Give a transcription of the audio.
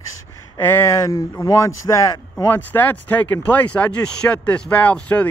And once that's taken place, I just shut this valve so the